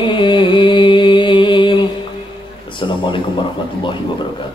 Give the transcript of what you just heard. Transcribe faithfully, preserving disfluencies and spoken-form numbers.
Assalamualaikum warahmatullahi wabarakatuh.